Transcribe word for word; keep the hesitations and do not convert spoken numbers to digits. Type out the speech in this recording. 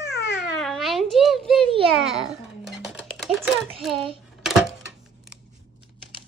Mom, I'm doing a video. It's okay.